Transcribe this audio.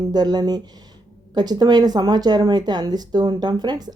ధరలని ఖచ్చితమైన సమాచారం అయితే అందిస్తూ ఉంటాం ఫ్రెండ్స్.